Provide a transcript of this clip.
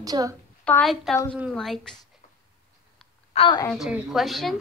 To 5,000 likes, I'll answer your question.